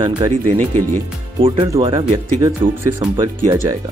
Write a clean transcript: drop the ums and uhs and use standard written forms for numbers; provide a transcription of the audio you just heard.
जानकारी देने के लिए पोर्टल द्वारा व्यक्तिगत रूप से संपर्क किया जाएगा।